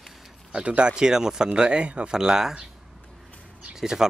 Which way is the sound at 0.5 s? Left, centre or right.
Right.